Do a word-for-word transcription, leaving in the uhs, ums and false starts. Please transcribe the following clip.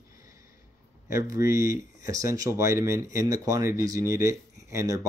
every essential vitamin in the quantities you need it, and their